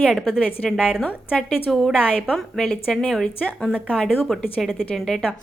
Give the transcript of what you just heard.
അടുപ്പത്ത് വെച്ചിട്ടുണ്ടായിരുന്നു. ചട്ടി ചൂടായപ്പം വെളിച്ചെണ്ണ ഒഴിച്ച് ഒന്ന് കടുക് പൊട്ടിച്ചെടുത്തിട്ടുണ്ട് കേട്ടോ.